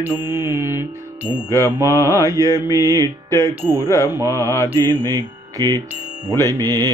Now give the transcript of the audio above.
முகமாய மீட்ட குரமாதினுக்கு முளைமே.